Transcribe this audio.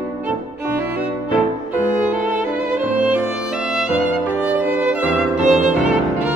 (no speech)